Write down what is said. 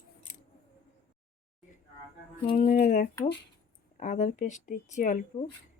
বন্ধুরা দেখো, আদার পেস্ট দিচ্ছি অল্প।